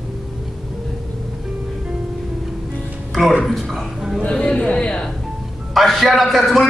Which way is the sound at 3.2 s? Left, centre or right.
Centre.